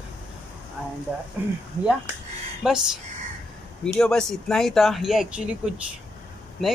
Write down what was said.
And या बस video बस इतना ही था। ये एक्चुअली कुछ नहीं।